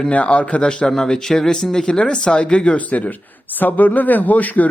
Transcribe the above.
Arkadaşlarına ve çevresindekilere saygı gösterir. Sabırlı ve hoşgörülü.